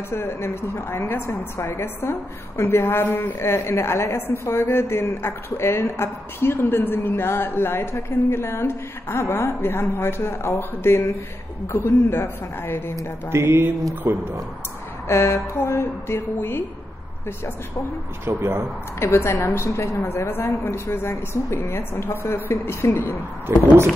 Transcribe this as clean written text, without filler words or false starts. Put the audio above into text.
Heute nämlich nicht nur einen Gast, wir haben zwei Gäste und wir haben in der allerersten Folge den aktuellen amtierenden Seminarleiter kennengelernt, aber wir haben heute auch den Gründer von all dem dabei. Den Gründer. Paul Derouet, richtig ausgesprochen? Ich glaube ja. Er wird seinen Namen bestimmt gleich nochmal selber sagen und ich würde sagen, ich suche ihn jetzt und hoffe, ich finde ihn. Der große